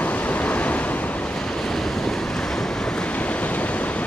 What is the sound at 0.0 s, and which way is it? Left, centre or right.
Vehicle, left.